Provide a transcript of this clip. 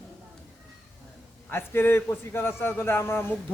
আজকের এই কচিকাঁচা দলে আমরা মুগ্ধ।